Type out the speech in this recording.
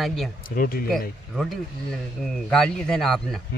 दिया। रोटी लेने। रोटी गाल ली थे ना आपने।